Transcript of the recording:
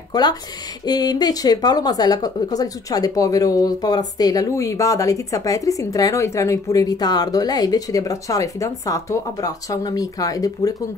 Eccola. E invece Paolo Masella, cosa gli succede, povera Stella? Lui va da Letizia Petris in treno, il treno è pure in ritardo. Lei invece di abbracciare il fidanzato abbraccia un'amica ed è pure